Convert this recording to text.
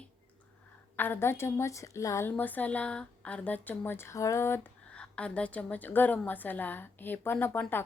अर्धा चम्मच लाल मसाला, अर्धा चम्मच हळद, अर्धा चम्मच गरम मसाला हे पण आपण टाक.